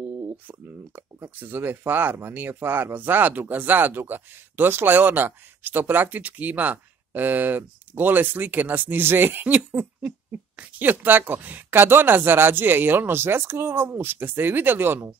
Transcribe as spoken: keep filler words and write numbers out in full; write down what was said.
Kako se zove, farma, nije farma, zadruga, zadruga. Došla je ona što praktički ima e, gole slike na sniženju. Jel tako? Kad ona zarađuje, je ono žensko ili ono muško? Ste vi videli onu?